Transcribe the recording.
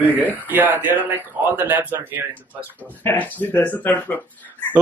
Big, eh? Yeah, there are like all the labs are here in the first floor. Actually, that's the third floor.